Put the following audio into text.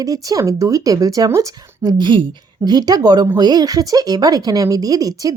দিচ্ছি আমি 2 টেবিল চামচ ঘি। ঘিটা গরম হয়ে এসেছে। এবার এখানে আমি দিয়ে দিচ্ছি।